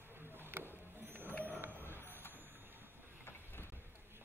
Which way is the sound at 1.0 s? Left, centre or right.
Right.